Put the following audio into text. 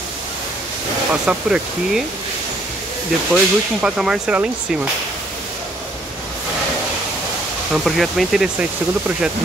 Passar por aqui. Depois o último patamar será lá em cima. É um projeto bem interessante, segundo projeto.